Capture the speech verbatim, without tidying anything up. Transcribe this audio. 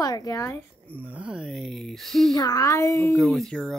Art, guys. Nice. Nice. We'll go with your. Uh,